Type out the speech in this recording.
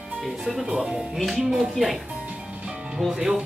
そういうことはもうみじんも起きない。合成を。